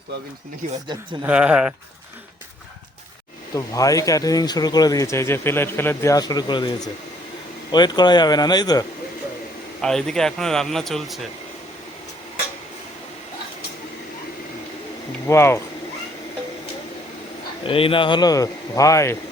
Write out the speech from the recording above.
Soybean শুনে কি যাচ্ছে না। হ্যাঁ, তো ভাই ক্যাটারিং শুরু করে দিয়েছে, এই যে প্লেট ফেলেট দেওয়া শুরু করে দিয়েছে, ওয়েট করা যাবে না, নাই তো। আর এদিকে এখনো রান্না চলছে। ওয়াও, এই না হলো ভাই।